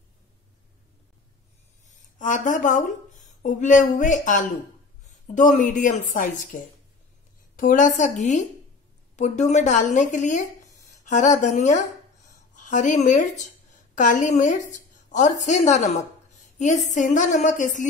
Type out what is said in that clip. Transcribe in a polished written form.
आधा बाउल उबले हुए आलू, 2 मीडियम साइज के, थोड़ा सा घी पुड्डू में डालने के लिए, हरा धनिया, हरी मिर्च, काली मिर्च और सेंधा नमक। ये सेंधा नमक इसलिए